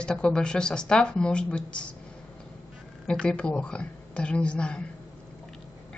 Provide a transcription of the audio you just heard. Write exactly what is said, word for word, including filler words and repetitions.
Такой большой состав, может быть, это и плохо. Даже не знаю.